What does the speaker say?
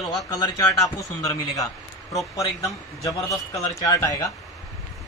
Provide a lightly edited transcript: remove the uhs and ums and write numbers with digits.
होगा। Colour chart आपको सुंदर मिलेगा, प्रॉपर एकदम जबरदस्त कलर चार्ट आएगा।